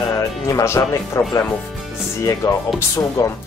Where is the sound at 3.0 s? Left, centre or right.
Left.